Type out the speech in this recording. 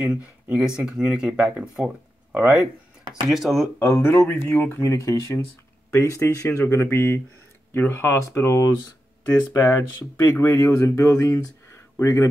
And you guys can communicate back and forth. All right? So just a little review on communications. Base stations are going to be your hospitals, dispatch, big radios and buildings where you're going to